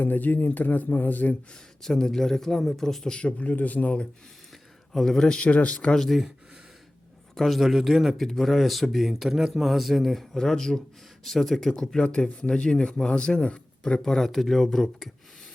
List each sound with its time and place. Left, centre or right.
0.0 s speech: left
1.8 s speech: centre
3.2 s speech: left
3.5 s speech: left
4.9 s speech: centre
5.4 s speech: left
5.8 s speech: centre
6.1 s speech: centre
7.3 s speech: centre
11.9 s speech: left
14.0 s speech: centre